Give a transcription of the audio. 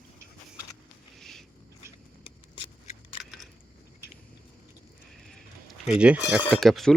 এই যে একটা ক্যাপসুল।